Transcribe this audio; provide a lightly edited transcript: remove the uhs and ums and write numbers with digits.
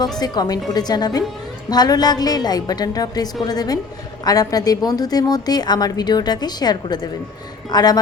বক্সে কমেন্ট করে জানাবেন। ভালো লাগলে লাইক বাটনটা প্রেস করে দেবেন আর আপনাদের বন্ধুদের মধ্যে আমার ভিডিওটাকে শেয়ার করে দেবেন। আর আমার